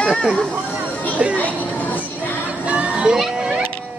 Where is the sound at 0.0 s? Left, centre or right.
Centre.